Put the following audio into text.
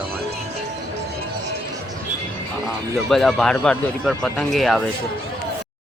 આમ જો બધા ભાર ભાર દોરી પર પતંગે આવે છે.